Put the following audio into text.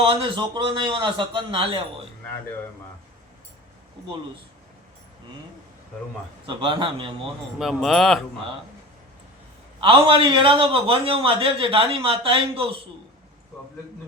અને છોકરો નહીં, ઓના સકન ના લેવો હોય. ના લેવાય માં. હું બોલું છું? હમ? ખરું માં. સભાના મહેમાનો. મામા. ખરું માં. હા. આવું મારી વેરાનો ભગવાન હું મહાદેવ જેઠાની માતા એમ કહું છું. પબ્લિકને.